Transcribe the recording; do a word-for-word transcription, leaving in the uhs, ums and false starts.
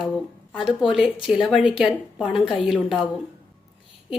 അതുപോലെ ചിലവഴിക്കാൻ പണം കയ്യിലുണ്ടാവും.